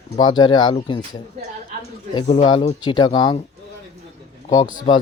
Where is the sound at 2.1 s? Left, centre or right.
Centre.